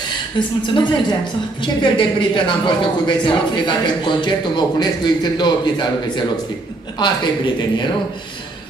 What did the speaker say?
Îți mulțumesc. Nu plânge. Ce fel de prieten am fost eu cu Veselovski dacă în concertul Moculescu îi cânt două piese ale lui Veselovski? Asta e prietenie, nu?